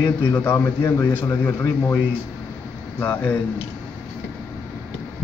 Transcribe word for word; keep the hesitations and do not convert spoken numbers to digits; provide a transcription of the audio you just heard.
Y lo estaba metiendo y eso le dio el ritmo y la, el,